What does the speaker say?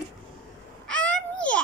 Yeah.